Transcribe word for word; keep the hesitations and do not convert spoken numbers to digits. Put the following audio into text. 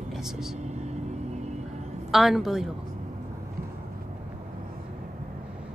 This is unbelievable.